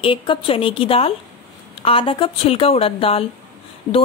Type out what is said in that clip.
1 cup चने की दाल, आधा कप छिलका उड़द दाल, 2।